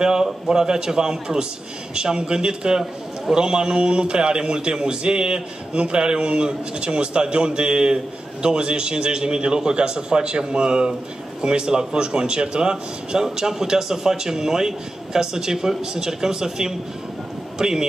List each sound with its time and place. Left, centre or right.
0.0 s a man's voice: centre